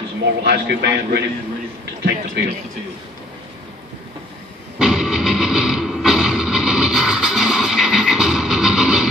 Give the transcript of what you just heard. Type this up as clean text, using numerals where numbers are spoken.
Is the Moore High School band ready to take the field?